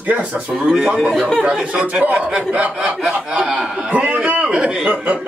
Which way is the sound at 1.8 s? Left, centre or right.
Right.